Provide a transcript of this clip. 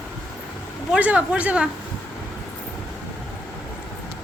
পড়ে যাবা, পড়ে যাবা।